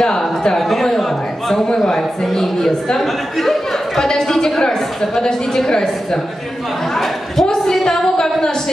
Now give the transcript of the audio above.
Так, умывается, умывается невеста. Подождите краситься, подождите краситься. После того, как наша